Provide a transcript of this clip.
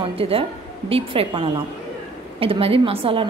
வந்துட்டு இதை deep fry பண்ணலாம். இது மாதிரி மசாலா.